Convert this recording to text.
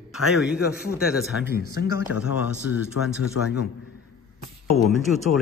还有一个附带的产品，升高脚套啊，是专车专用。我们就做了。